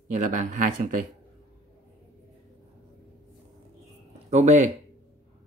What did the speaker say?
Như là bằng 2 cm. Câu B.